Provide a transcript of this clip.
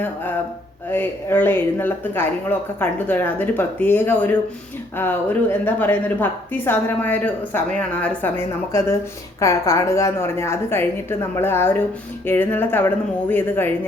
ഉള്ള എഴുന്നള്ളത്തും കാര്യങ്ങളും ഒക്കെ കണ്ടു തരാം. അതൊരു പ്രത്യേക ഒരു എന്താ പറയുന്ന ഒരു ഭക്തി സാന്ദ്രമായൊരു സമയമാണ് ആ ഒരു സമയം നമുക്കത് കാണുക എന്ന് പറഞ്ഞാൽ. അത് കഴിഞ്ഞിട്ട് നമ്മൾ ആ ഒരു എഴുന്നള്ളത്ത് അവിടെ നിന്ന് മൂവ് ചെയ്ത് കഴിഞ്ഞാൽ.